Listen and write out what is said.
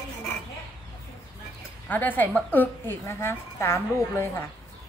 เอาได้ใส่มะอึกอีกนะคะ สามลูกเลยค่ะ